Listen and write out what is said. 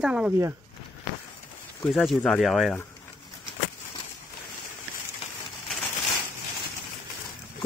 当落去啊！龟屎树炸掉的啦。